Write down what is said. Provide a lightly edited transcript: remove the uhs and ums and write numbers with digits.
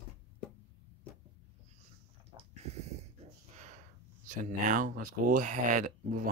So now let's go ahead, move